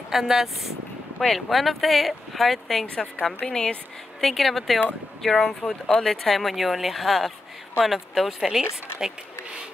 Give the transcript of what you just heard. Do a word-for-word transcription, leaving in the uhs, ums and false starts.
And that's, well, one of the hard things of camping is thinking about the, your own food all the time when you only have one of those bellies. Like,